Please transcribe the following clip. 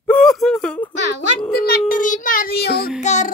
What the matter Mario?